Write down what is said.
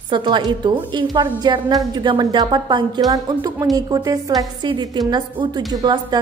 Setelah itu, Ivar Jenner juga mendapat panggilan untuk mengikuti seleksi di Timnas U17 dan